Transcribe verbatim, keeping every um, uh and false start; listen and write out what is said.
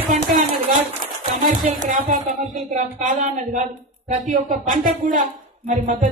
పంట అన్నది కాదు, కమర్షియల్ క్రాపా కమర్షియల్ క్రాప్ కాదా అన్నది కాదు, ప్రతి ఒక్క పంటకు కూడా మరి మద్దతు.